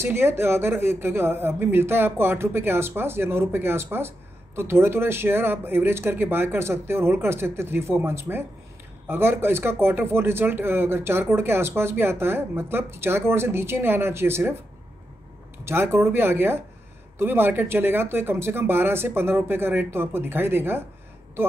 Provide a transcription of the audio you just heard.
इसीलिए अगर अभी मिलता है आपको 8 रुपये के आसपास या 9 रुपये के आसपास, तो थोड़े थोड़े शेयर आप एवरेज करके बाय कर सकते हो और होल्ड कर सकते हैं 3-4 मंथ्स में। अगर इसका क्वार्टर 4 रिजल्ट अगर 4 करोड़ के आसपास भी आता है, मतलब 4 करोड़ से नीचे नहीं आना चाहिए, सिर्फ 4 करोड़ भी आ गया तो भी मार्केट चलेगा, तो कम से कम 12 से 15 रुपये का रेट तो आपको दिखाई देगा। तो।